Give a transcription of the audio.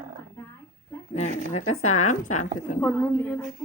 นะแล้วก็สามสามคือตรง คนรุ่นนี้นะ